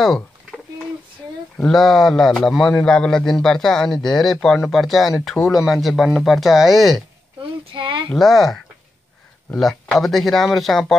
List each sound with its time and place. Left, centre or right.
0.0 s a sound: centre
1.7 s a man's voice: centre
7.3 s speech: right
8.1 s a man's voice: centre
9.6 s a man's voice: centre